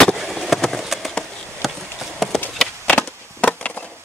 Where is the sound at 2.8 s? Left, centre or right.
Left.